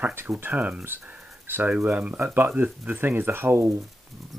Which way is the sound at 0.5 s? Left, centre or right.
Right.